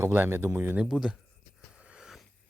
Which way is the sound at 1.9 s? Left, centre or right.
Centre.